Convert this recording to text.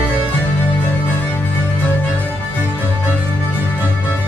(no speech)